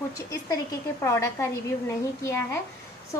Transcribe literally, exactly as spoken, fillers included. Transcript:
कुछ इस तरीके के प्रोडक्ट का रिव्यू नहीं किया है। सो।